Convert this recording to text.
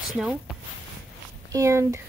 Snow. And